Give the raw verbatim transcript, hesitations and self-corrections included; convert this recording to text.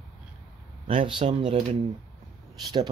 I have some that I've been stepping.